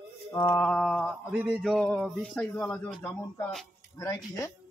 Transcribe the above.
अभी भी जो बिग साइज वाला जो जामुन का वैरायटी है।